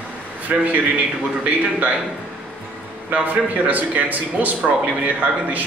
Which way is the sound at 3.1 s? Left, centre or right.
Right.